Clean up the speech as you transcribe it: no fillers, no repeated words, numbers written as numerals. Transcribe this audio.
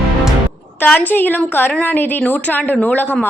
தஞ்சையிலும் கருணாநிதி நூற்றாண்டு நூலகம்.